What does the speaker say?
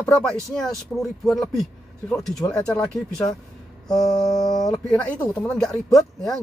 Berapa isinya? 10 ribuan lebih. Jadi kalau dijual ecer lagi bisa lebih enak itu teman-teman, nggak ribet ya.